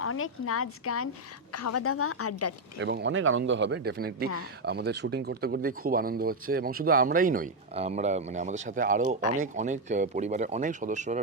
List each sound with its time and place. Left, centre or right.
0.0 s speech: left
2.7 s a man's voice: right